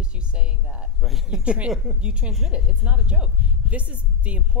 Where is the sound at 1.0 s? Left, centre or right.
Centre.